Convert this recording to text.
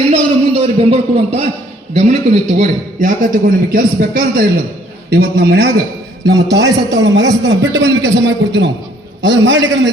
ಇನ್ನಾದ್ರೂ ಮುಂದೆ ಅವ್ರಿಗೆ ಬೆಂಬಲ ಕೊಡುವಂತ ಗಮನಕ್ಕೂ ನೀವು ತಗೋರಿ. ಯಾಕೆ ತಗೋ, ನಿಮಗೆ ಕೆಲಸ ಬೇಕಂತ ಇರ್ಲದು. ಇವತ್ತು ನಮ್ಮ ಮನ್ಯಾಗ ನಮ್ಮ ತಾಯಿ ಸತ್ತ, ನಮ್ಮ ಮಗ ಸತ್ತ, ಬಿಟ್ಟು ಬಂದು ಕೆಲಸ ಮಾಡಿಕೊಡ್ತೀವಿ ನಾವು. ಅದನ್ನ ಮಾಡ್ಲಿಕ್ಕೆ ನಮ್ಮ.